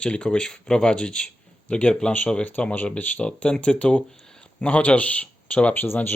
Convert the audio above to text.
Chcieli kogoś wprowadzić do gier planszowych, to może być to ten tytuł. No chociaż trzeba przyznać, że